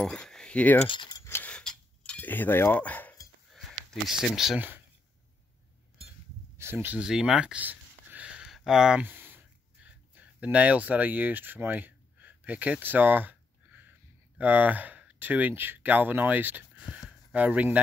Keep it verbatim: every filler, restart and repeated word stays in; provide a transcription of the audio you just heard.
Here, here they are, these Simpson, Simpson Z-Max. Um, the nails that I used for my pickets are uh, two inch galvanized uh, ring nails.